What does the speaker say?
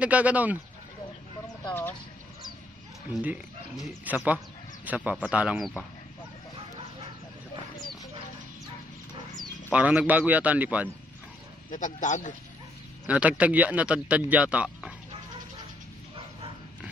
Nagkaganon? Parang mataas. Hindi. Hindi. Isa pa. Isa pa. Patalang mo pa. Parang nagbago yata ang lipad. Natagtag. Natagtag, natagtad yata.